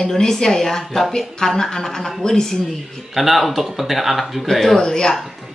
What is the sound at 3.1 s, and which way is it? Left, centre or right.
Speech, centre.